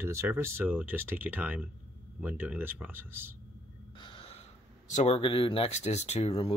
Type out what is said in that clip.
To the surface, so just take your time when doing this process. So what we're going to do next is to remove